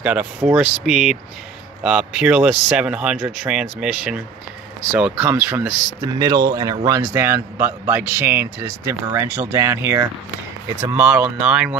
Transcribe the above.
Got a 4-speed Peerless 700 transmission. So it comes from the middle and it runs down by chain to this differential down here. It's a model 9.